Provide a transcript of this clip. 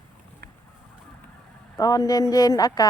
ตอนเย็นๆอากาศ